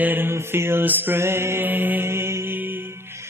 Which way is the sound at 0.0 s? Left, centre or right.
Right.